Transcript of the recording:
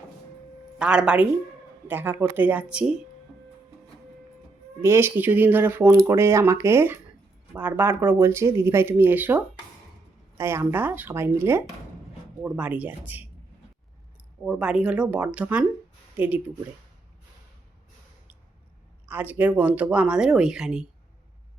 তার বাড়ি দেখা করতে যাচ্ছি। বেশ কিছুদিন ধরে ফোন করে আমাকে বারবার করে বলছে, দিদিভাই তুমি এসো। তাই আমরা সবাই মিলে ওর বাড়ি যাচ্ছি। ওর বাড়ি হলো বর্ধমান তেলিপুকুরে। আজকের গন্তব্য আমাদের ওইখানেই।